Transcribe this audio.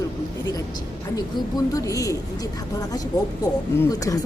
데려갔지. 아니 그분들이 이제 다 돌아가시고 없고 그.